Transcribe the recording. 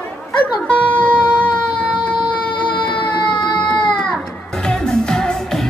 아이고.